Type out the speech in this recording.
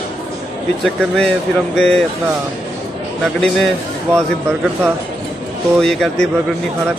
इस चक्कर में फिर हम गए अपना मैकडी में, वहाँ से बर्गर था, तो ये कहती है बर्गर नहीं खाना।